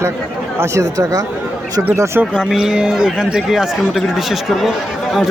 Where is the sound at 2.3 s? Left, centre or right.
Centre.